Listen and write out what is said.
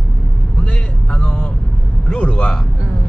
ほんで、ルールは、